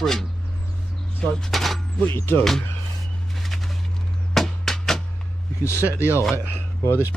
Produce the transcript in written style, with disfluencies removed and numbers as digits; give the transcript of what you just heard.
Spring. So what you do, you can set the height by this.